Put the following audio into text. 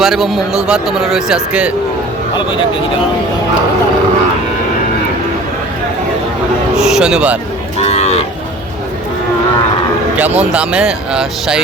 এবং মঙ্গলবার তোমরা রয়েছে আজকে শনিবার। কেমন দামে?